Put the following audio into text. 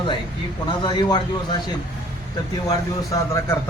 आहे की कोणाचाही वाढदिवस असेल तर ते वाढदिवस साजरा करतात.